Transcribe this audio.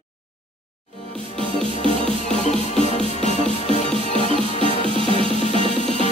(no speech)